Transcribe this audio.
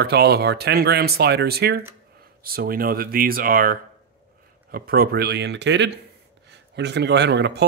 Marked all of our 10 gram sliders here, so we know that these are appropriately indicated. We're just going to go ahead and we're going to pull.